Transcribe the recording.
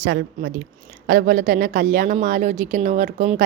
മതി. അതുപോലെ തന്നെ കല്യാണം ആലോചിക്കുന്നവർക്കും.